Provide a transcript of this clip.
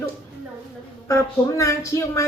ลูก ผมนางชี้ออกมา